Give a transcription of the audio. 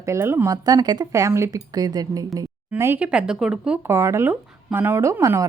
పిల్లలు, మొత్తానికైతే family pick ఇదండి. అన్నయ్యకి పెద్ద కొడుకు, కోడలు, మనవడు, మనవరాలు.